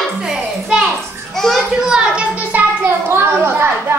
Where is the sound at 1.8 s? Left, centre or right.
Centre.